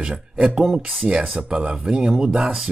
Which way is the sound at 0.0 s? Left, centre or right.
Centre.